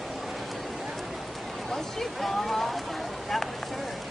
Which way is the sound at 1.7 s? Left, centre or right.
Centre.